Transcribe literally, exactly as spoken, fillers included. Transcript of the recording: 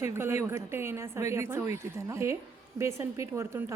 Colour घट्ट येण्यासाठी आपण वेगळी चव येते त्याला. हे बेसन पीठ वरतून टाकू.